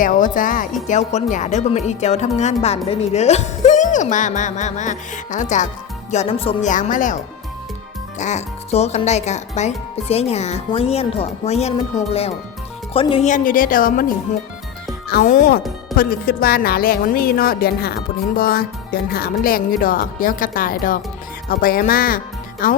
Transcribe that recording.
วจ้า อีแจ๋วขนหญ้าเด้อ บ่แม่นอีแจ๋วทำงานบ้านเด้อนี่เด้อ มา มา มา มา หลังจากหยอดน้ำส้มยางมาแล้ว กะโซกันได้กะไปเสียหญ้าหัวเฮือนเถาะ หัวเฮือนมันฮกแล้ว คนอยู่เฮือนอยู่เด้ แต่ว่ามันแฮ่งฮก เอ้า เพิ่นก็คิดว่าหน้าแล้งมันมีเนาะ เดือน 5 พุ้นเห็นบ่ เดือน 5 มันแล้งอยู่ดอก เดี๋ยวก็ตายดอก เอาไปเอามา เอ้า